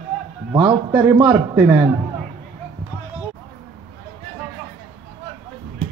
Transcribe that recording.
Valtteri Marttinen.